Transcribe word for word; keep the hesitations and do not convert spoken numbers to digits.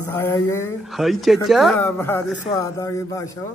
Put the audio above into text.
آیا یہ۔ ہائی چاچا۔ کیا بات ہے، سواد آ گئے بادشاہ۔